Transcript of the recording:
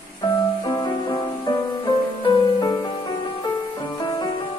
(no speech)